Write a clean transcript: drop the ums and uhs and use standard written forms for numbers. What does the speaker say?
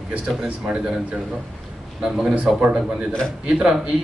Guest appearance ಮಾಡಿದ್ದಾರೆ ಅಂತ ಹೇಳಿದ್ರು. ನನ್ನ ಮಗನಿಗೆ ಸಪೋರ್ಟಾಗಿ ಬಂದಿದ್ದಾರೆ. ಈ ಥರ ಈ.